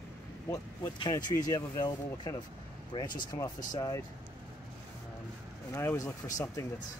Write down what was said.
What kind of trees you have available, what kind of branches come off the side. And I always look for something that's